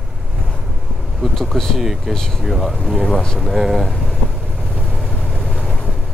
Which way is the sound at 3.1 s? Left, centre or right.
Centre.